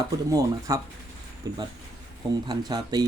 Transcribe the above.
พุทธโมกนะครับ เป็นวัดพงพันชาตรี